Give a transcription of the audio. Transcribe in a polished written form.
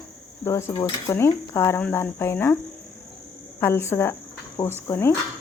దోశ పోసుకొని కారం దానిపైన పల్చగా పోసుకొని.